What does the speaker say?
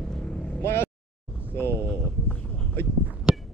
前足。そう。はい。